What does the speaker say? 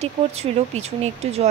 করছিল, পিছনে একটু জল।